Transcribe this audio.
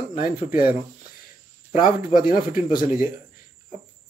950 ஆயிரும். ப்ராஃபிட் பார்த்தீங்கன்னா 15%.